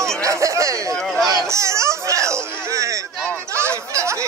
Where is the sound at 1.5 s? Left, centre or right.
Right.